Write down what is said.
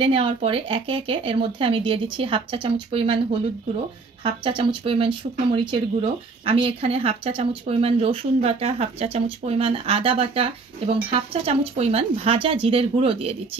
নেওয়ার পরে একে একে এর মধ্যে আমি দিয়ে দিচ্ছি হাফ চা চামচ পরিমাণ হলুদ গুঁড়ো, হাফ চা চামচ পরিমাণ শুকনো মরিচের গুঁড়ো, আমি এখানে হাফ চা চামচ পরিমাণ রসুন বাটা, হাফ চা চামচ পরিমাণ আদা বাটা এবং হাফ চা চামচ পরিমাণ ভাজা জিরের গুঁড়ো দিয়ে দিচ্ছি।